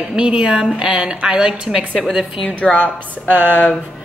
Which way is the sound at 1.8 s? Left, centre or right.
Right.